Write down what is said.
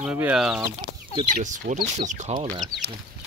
Maybe I'll get this. What is this called actually?